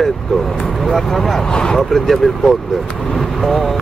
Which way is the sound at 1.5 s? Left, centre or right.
Left.